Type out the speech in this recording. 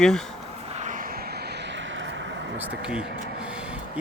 Ось такий.